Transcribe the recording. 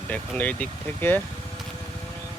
দেখুন এই দিক থেকে।